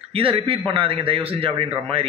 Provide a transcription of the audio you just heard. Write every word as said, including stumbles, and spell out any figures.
இதை ரிப்பீட் பண்ணாதீங்க தயவு செஞ்சு அப்படின்ற மாதிரி.